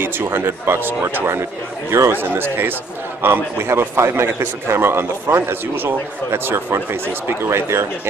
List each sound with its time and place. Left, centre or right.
0.0 s a man's voice: right